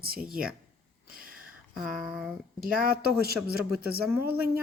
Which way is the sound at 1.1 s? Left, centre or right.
Right.